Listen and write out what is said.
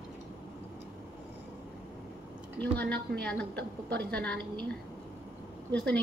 Yung anak niya, nagtampo pa rin sa nanay niya. Gusto niya.